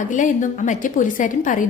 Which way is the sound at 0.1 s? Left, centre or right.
Left.